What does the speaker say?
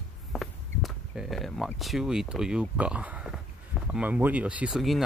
まあ注意というか、あんまり無理をしすぎな